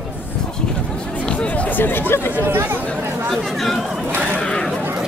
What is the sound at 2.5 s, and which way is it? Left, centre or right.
Chatter, right.